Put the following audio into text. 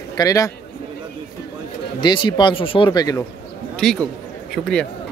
करेला देसी 500, 100 रुपये किलो। ठीक हो, शुक्रिया।